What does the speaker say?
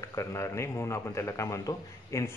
करणार नाही, म्हणून आपण त्याला काय म्हणतो?